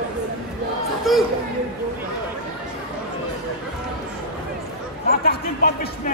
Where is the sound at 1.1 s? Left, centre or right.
Centre.